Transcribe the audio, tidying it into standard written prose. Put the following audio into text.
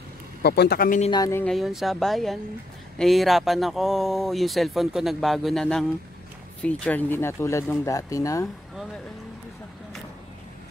Papunta kami ni nanay ngayon sa bayan. Nahihirapan ako. Yung cellphone ko nagbago na ng feature. Hindi na tulad nung dati na. Oh, meron yung sasakyan.